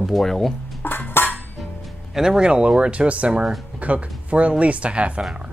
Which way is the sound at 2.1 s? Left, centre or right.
Centre.